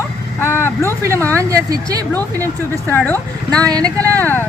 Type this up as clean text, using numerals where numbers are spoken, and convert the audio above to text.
Blue film on చేసి ఇచ్చి blue film చూపిస్తున్నాడు. నా వెనకల.